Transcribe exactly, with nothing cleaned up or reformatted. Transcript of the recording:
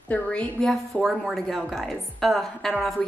Three, we have four more to go, guys. Ugh, I don't know if we